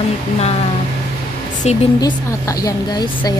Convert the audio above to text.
Na 7 days ata yan guys. Ayan.